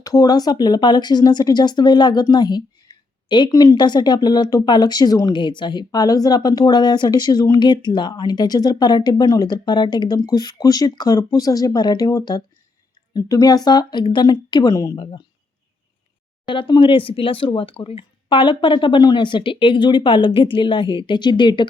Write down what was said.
थोडासा आपल्याला पालक शिजण्यासाठी जास्त वेळ लागत नाही. 1 मिनिटासाठी आपल्याला तो पालक शिजवून घ्यायचा आहे. पालक जर आपण थोड्या वेळासाठी शिजवून घेतला आणि त्याचे जर पराठे बनवले तर पराठे एकदम खुसखुशीत खरपूस असे पराठे होतात. तुम्ही असा एकदा नक्की बनवून बघा. चला तर मग रेसिपीला सुरुवात करूया. पालक पराठा बनवण्यासाठी एक जोडी पालक घेतलेला आहे. त्याची देठं.